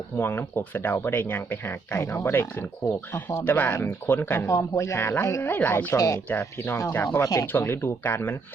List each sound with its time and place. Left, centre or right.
0.2 s speech: left
4.4 s speech: left
5.5 s speech: left
5.9 s speech: left
6.9 s speech: left
7.2 s speech: left
7.4 s speech: left